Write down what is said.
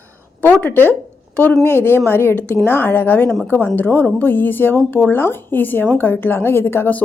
போட்டுட்டு பொறுமையாக இதே மாதிரி எடுத்திங்கன்னா அழகாகவே நமக்கு வந்துடும். ரொம்ப ஈஸியாகவும் போடலாம், ஈஸியாகவும் கழட்டலாங்க. இதுக்காக.